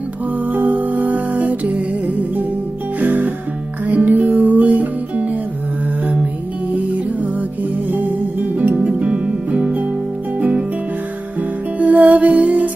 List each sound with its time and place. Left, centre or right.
0.5 s music: right
6.7 s music: right
8.7 s music: right
11.8 s music: right